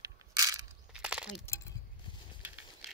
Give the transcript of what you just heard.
はい。